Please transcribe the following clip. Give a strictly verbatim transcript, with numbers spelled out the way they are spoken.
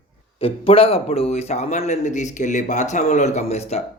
ఎప్పుడప్పుడు ఈ సామాన్లన్నీ తీసుకెళ్ళి పాత సామాన్లకి అమ్మేస్తా.